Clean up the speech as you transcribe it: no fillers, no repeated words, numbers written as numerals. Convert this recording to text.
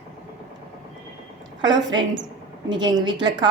Hello friends, இன்றைக்கி எங்கள் வீட்டில்.